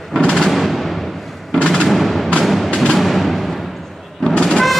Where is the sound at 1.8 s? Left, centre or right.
Centre.